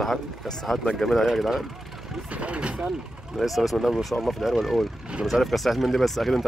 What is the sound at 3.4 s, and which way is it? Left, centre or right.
Speech, centre.